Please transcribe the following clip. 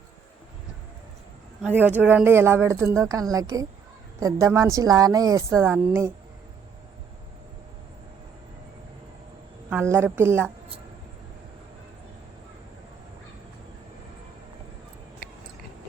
అదిగో చూడండి ఎలా పెడుతుందో కళ్ళకి. పెద్ద మనిషి లాగానే చేస్తుంది అన్నీ. అల్లరి పిల్ల.